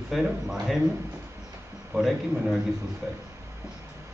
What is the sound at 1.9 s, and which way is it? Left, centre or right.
Speech, centre.